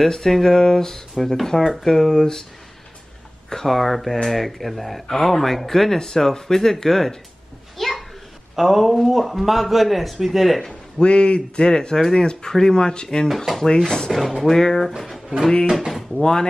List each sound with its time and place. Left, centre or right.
0.1 s speech: centre
1.6 s speech: centre
1.9 s speech: centre
3.4 s speech: centre
5.0 s speech: centre
7.7 s children playing: centre
8.5 s speech: centre
11.0 s speech: left; by 14.1 s centre
14.1 s speech: centre
14.5 s speech: centre
14.9 s speech: centre
16.2 s speech: left